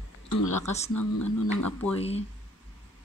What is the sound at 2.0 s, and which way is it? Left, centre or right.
Speech, centre.